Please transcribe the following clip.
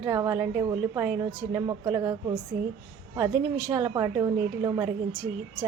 రావాలంటే ఉల్లిపాయను చిన్న ముక్కలుగా కోసి 10 నిమిషాల పాటు నీటిలో మరిగించి.